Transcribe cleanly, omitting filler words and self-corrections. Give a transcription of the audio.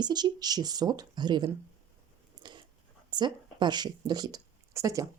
600 гривень. Це перший дохід. Стаття.